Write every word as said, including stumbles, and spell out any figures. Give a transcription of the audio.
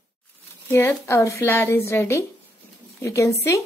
Here our flower is ready. You can see.